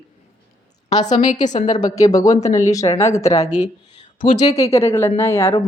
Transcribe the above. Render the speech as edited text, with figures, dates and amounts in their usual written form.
ಆ ಸಮಯಕ್ಕೆ ಸಂದರ್ಭಕ್ಕೆ ಭಗವಂತನಲ್ಲಿ ಶರಣಾಗತರಾಗಿ ಪೂಜೆ ಕೈಂಕರ್ಯಗಳನ್ನು ಯಾರು.